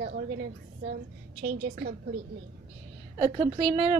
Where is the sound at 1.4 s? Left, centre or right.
Right.